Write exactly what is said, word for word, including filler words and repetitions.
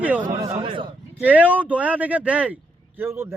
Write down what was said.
কেউ দয়া দেখে দেয়, কেউ তো দেয়।